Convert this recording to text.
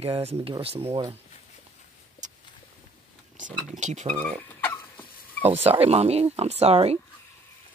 Guys, let me give her some water so we can keep her up. Oh, sorry, mommy. I'm sorry.